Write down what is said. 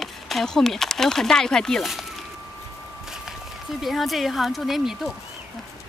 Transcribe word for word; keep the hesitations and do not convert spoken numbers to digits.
还有后面还有很大一块地了。最边上这一行种点米豆。